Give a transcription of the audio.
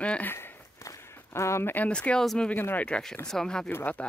And the scale is moving in the right direction, so I'm happy about that.